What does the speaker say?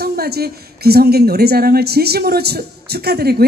추석맞이 귀성객 노래자랑을 진심으로 축하드리고요.